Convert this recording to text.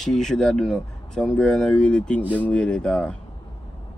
She shoulda do now. Some girl nuh really think dem way deh, 'cause.